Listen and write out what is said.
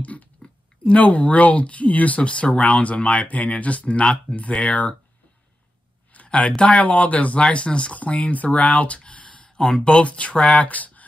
No real use of surrounds, in my opinion, just not there. Dialogue is nice and clean throughout on both tracks.